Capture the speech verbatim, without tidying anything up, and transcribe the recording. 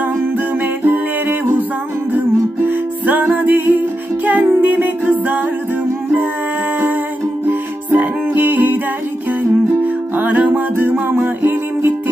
Ellere uzandım, sana değil kendime kızardım ben. Sen giderken aramadım ama elim gitti.